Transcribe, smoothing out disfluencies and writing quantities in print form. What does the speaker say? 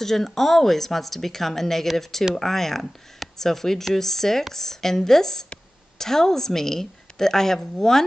Oxygen always wants to become a -2 ion. So if we drew 6, and this tells me that I have one